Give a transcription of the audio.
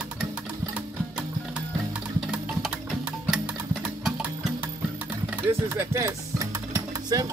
This is a test. Same.